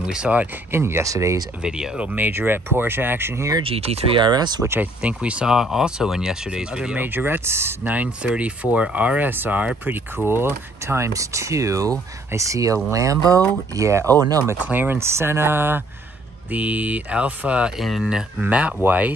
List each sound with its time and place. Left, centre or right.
0.0 s speech: centre
0.7 s speech: right
1.6 s speech: centre; by 3.4 s right
4.2 s speech: right
5.0 s speech: centre
7.0 s speech: right
7.8 s speech: centre; by 14.0 s right
14.6 s speech: right
17.7 s speech: centre
18.4 s speech: centre